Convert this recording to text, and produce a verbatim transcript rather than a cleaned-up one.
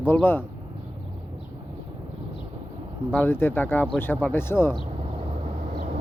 বলবা? বাড়িতে টাকা পয়সা পাঠাইছো?